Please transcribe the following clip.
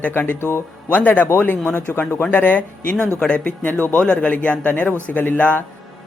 ಕಂಡಿತು. ಒಂದೆಡೆ ಬೌಲಿಂಗ್ ಮೊನಚು ಕಂಡುಕೊಂಡರೆ ಇನ್ನೊಂದು ಕಡೆ ಪಿಚ್ನಲ್ಲೂ ಬೌಲರ್ಗಳಿಗೆ ಅಂತ ನೆರವು ಸಿಗಲಿಲ್ಲ.